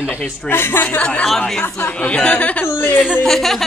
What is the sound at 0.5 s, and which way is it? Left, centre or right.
Speech, left.